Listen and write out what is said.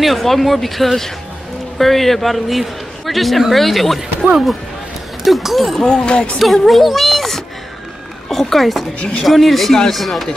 Need to vlog more because we're already about to leave. We're just in Burlington. Wait, wait, wait. The Rolex, the Rollies. Oh, guys, you don't need to see these.